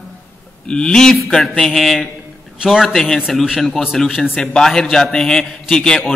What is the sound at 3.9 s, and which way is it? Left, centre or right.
A man's voice, centre.